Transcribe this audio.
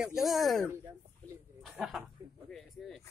Jangan. Okey, sini.